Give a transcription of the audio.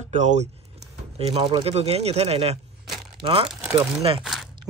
Rồi thì một là cái phương án như thế này nè, đó, cụm nè.